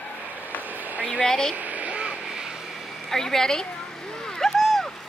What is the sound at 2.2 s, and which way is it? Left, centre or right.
Vehicle, centre.